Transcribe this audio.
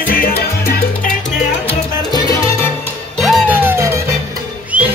El teatro terminó.